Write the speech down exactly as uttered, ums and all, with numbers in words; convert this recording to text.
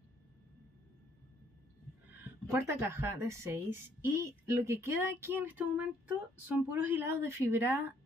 Cuarta caja de seis, y lo que queda aquí en este momento son puros hilados de fibra.